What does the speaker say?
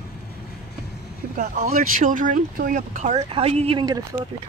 People got all their children filling up a cart. How are you even gonna fill up your cart?